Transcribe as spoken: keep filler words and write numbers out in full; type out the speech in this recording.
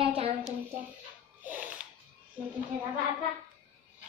Jangan pencet. Jangan pencet apa-apa.